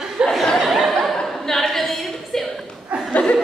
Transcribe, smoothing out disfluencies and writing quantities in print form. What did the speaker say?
Not affiliated with the Sailor Moon.